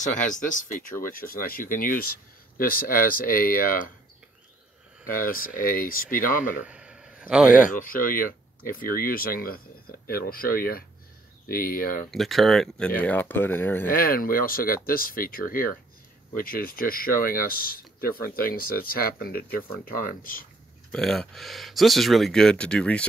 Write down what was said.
Also has this feature, which is nice. You can use this as a speedometer. Oh, yeah. It'll show you if you're using the. It'll show you the current and the output and everything. And we also got this feature here, which is just showing us different things that's happened at different times. Yeah. So this is really good to do research.